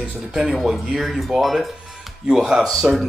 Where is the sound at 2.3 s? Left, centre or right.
Centre.